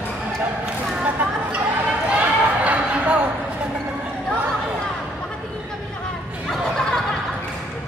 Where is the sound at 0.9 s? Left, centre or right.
Centre.